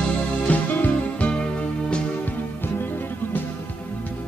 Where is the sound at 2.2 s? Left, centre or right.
Left.